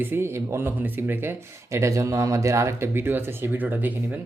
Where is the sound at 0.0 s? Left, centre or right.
Right.